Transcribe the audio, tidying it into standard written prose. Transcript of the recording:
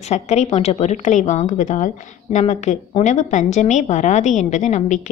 சர்க்கரை போன்ற பொருட்களை வாங்குவதால் நமக்கு உணவு பஞ்சமே வராது என்பது நம்பிக்கை.